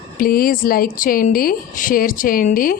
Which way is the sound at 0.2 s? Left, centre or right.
Left.